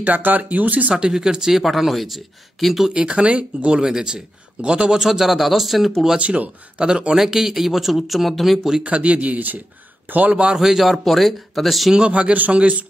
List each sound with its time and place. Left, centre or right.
0.0 s speech: right
0.9 s speech: centre
1.6 s speech: centre
2.9 s a man's voice: right
3.8 s a man's voice: centre
4.9 s speech: centre
6.1 s speech: right
6.9 s a man's voice: right; by 8.5 s centre
8.8 s a man's voice: right
10.5 s speech: centre
12.1 s a man's voice: right